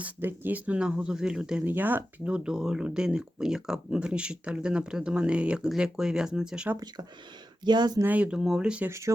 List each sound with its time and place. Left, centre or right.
0.0 s speech: right; by 1.6 s centre
1.6 s speech: right
2.3 s speech: centre
7.6 s speech: right
8.0 s speech: centre
8.4 s speech: centre
8.9 s speech: right